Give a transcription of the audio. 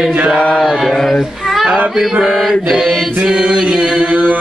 Jaden. Happy birthday to you.